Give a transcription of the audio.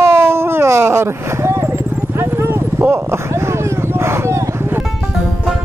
Oh God. Oh.